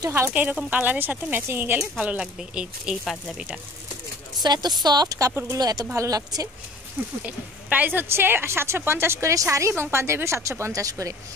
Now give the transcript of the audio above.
একটু হালকা এরকম কালারের সাথে ম্যাচিং এ গেলে ভালো লাগবে এই পাঞ্জাবিটা। সো এত সফট কাপড়গুলো, এত ভালো লাগছে। প্রাইস হচ্ছে 750 করে শাড়ি এবং পাঞ্জাবিও 750 করে।